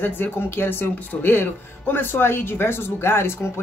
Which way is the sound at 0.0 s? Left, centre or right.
Left.